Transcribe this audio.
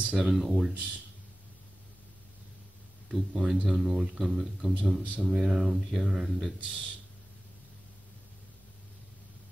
7 volts, 2.7 volt comes somewhere around here, and it's